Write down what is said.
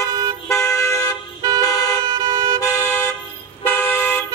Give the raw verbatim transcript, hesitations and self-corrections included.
(no speech)